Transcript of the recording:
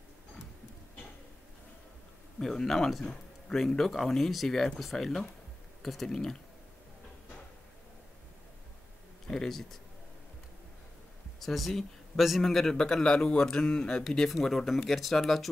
ይኸውና ማለት ነው drawing doc። አሁን ይህን save ያደረኩት ፋይል ነው፣ ክፍትልኛል። Erase it። ስለዚህ በዚህ መንገድ በቀላሉ Word ን PDF ን ወደ Word መቀየር ትችላላችሁ።